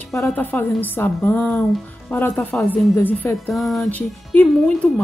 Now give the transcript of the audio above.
Para estar fazendo sabão, para estar fazendo desinfetante e muito mais.